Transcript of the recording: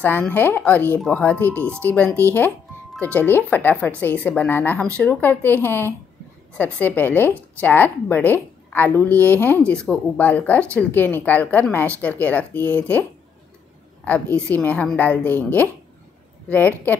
आसान है और ये बहुत ही टेस्टी बनती है। तो चलिए फटाफट से इसे बनाना हम शुरू करते हैं। सबसे पहले 4 बड़े आलू लिए हैं जिसको उबाल कर छिलके निकाल कर मैश करके रख दिए थे। अब इसी में हम डाल देंगे रेड।